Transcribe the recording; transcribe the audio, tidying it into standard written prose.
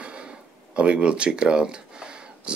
Abych byl třikrát.